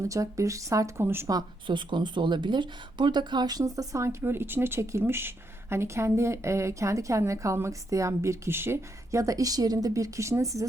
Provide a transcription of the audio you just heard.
Bir sert konuşma söz konusu olabilir. Burada karşınızda sanki böyle içine çekilmiş, hani kendi kendine kalmak isteyen bir kişi ya da iş yerinde bir kişinin size